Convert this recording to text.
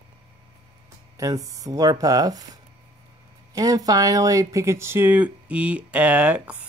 And Slurpuff. And finally, Pikachu EX.